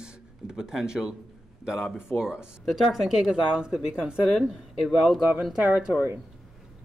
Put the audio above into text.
And the potential that are before us. The Turks and Caicos Islands could be considered a well-governed territory.